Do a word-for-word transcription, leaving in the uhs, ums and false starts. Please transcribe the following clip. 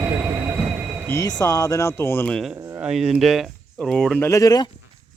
ഈ സാധനം തോന്നുന്നു ഇതിന്റെ റോഡുണ്ട് അല്ലേ ചെറിയ?